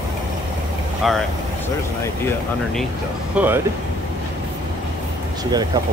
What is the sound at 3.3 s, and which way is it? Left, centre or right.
Speech, centre.